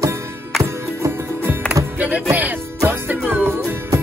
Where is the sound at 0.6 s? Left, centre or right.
Right.